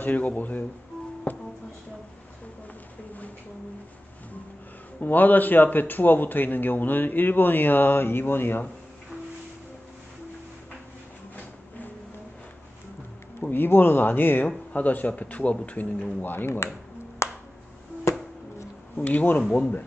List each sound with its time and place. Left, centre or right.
0.0 s speech: left
5.0 s speech: left
13.4 s speech: left
17.2 s finger snapping: left
18.1 s music: left
18.9 s speech: left